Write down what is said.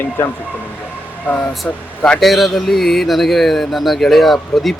ಹೆಂಗ್ ಚಾನ್ಸ್ ಸಿಕ್ತು ನಿಮಗೆ? ಸರ್, ಕಾಟೇರದಲ್ಲಿ ನನಗೆ ನನ್ನ ಗೆಳೆಯ ಪ್ರದೀಪ್.